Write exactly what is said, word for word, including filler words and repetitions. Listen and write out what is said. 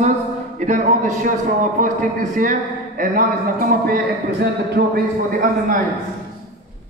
He done all the shirts for our first team this year, and now he's going to come up here and present the trophies for the under nines.